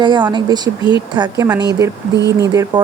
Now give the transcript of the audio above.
জায়গায় অনেক বেশি ভিড় থাকে, মানে ঈদের দিন, ঈদের পর।